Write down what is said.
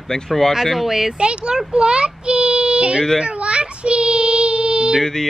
Thanks for watching. As always. Thanks for watching. Thanks for watching. Do the.